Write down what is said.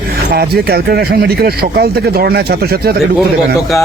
আর আজকে ক্যালকাটা ন্যাশনাল মেডিকেলের সকাল থেকে ধর্নায় ছাত্রছাত্রীরা তাকে ঢুকতে দেবে না। গতকাল।